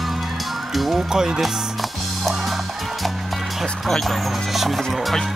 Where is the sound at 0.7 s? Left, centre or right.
Centre.